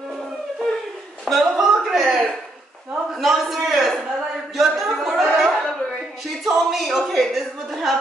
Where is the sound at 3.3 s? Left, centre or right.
Centre.